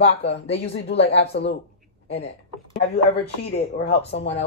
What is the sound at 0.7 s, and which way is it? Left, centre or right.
Speech, left.